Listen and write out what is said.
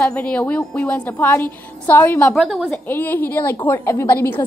Video, we went to the party. Sorry, my brother was an idiot. He didn't like court everybody because.